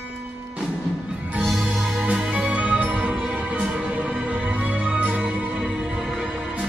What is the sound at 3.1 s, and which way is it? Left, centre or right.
Music, centre.